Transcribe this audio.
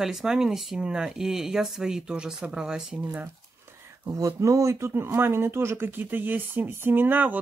Остались мамины семена, и я свои тоже собрала семена. Вот. Ну и тут мамины тоже какие-то есть семена. Вот.